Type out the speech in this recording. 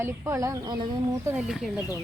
വലിപ്പമുള്ള നല്ലത് മൂത്ത നെല്ലിക്ക ഉണ്ടെന്ന് തോന്നുന്നു.